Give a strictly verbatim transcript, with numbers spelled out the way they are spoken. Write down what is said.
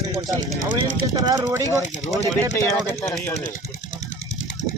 ಅವ್ರೇನ್ ಕೇಳ್ತಾರ ರೋಡಿಗೆ? ರೋಡ್ ಬಿಟ್ಟು ಹೇಳಕತ್ತಾರ ಸರ್.